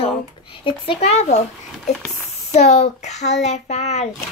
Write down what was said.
It's the gravel. It's so colorful.